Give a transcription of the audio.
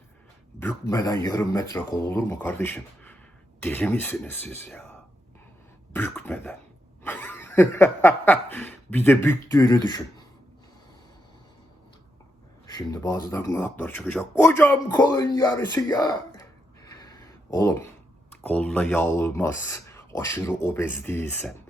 Bükmeden yarım metre kol olur mu kardeşim? Deli misiniz siz ya? Bükmeden. Bir de büktüğünü düşün. Şimdi bazı dangalaklar çıkacak. Hocam, kolun yarısı ya. Oğlum, kolda yağ olmaz. Aşırı obez değilsen.